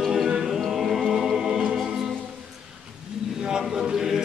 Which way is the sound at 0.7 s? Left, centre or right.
Centre.